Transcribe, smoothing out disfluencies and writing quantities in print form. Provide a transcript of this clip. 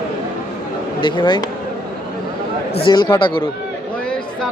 দেখি ভাই, জেল খাটা গরু।